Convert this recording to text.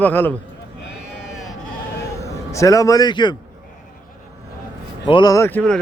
Bakalım. Selamünaleyküm. Oğlaklar kimin acaba?